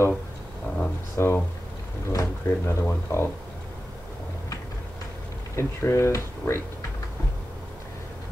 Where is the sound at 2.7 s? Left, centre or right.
Left.